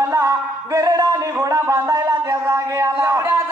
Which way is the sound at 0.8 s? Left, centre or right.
Right.